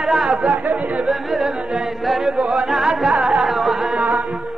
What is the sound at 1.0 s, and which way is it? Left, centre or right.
Music, centre.